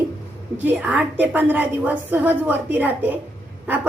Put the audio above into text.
जी 8 ते 15 दिवस सहज वरती राहते. आपण.